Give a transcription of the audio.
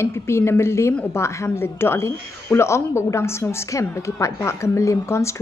NPP na Mylliem u Bah Hamlet Dohling u la ong ba u dang sngew skhem ba ki paidbah ka Mylliem constituency.